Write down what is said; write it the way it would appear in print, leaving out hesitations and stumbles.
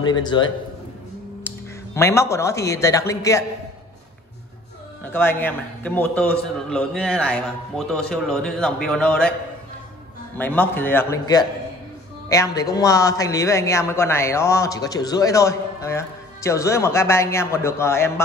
Lên bên dưới. Máy móc của nó thì dày đặc linh kiện. Các anh em này, cái motor lớn như thế này mà, motor siêu lớn như dòng Pioneer đấy. Máy móc thì dày đặc linh kiện. Em thì cũng thanh lý với anh em cái con này nó chỉ có 1,5 triệu thôi. 1,5 triệu mà các ba anh em còn được em.